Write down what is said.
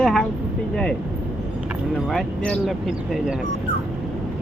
હાવ તૂટી જાય અને વાંચ દે એટલે ફિટ થઈ જાય.